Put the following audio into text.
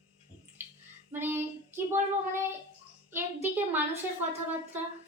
মানে কি বলবো, মানে একদিকে মানুষের কথাবার্তা।